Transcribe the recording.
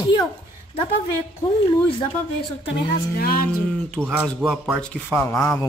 Aqui, ó. Dá pra ver, com luz, dá pra ver, só que tá meio rasgado. Tu rasgou a parte que falava,